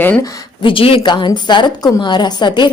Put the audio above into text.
Vijayakanth, Sarathkumar,